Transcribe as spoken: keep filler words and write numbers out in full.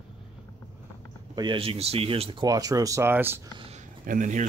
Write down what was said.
But yeah, as you can see, here's the Quattro size, and then here's